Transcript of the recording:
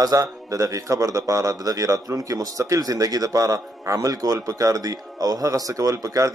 لہذا د دغه قبر د پاره، د دغه راتلونکي مستقل زندگی د پاره عمل کول پکار دي او هغه څه کول پکار.